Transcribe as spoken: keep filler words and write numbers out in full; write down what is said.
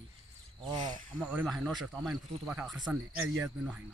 Oo ama culima haynoo sheegto ama aynu kutubtaba ka akhrisanay, aad iyo aad baynu haynaa.